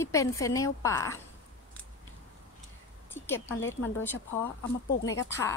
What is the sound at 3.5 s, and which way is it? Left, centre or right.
Speech, left.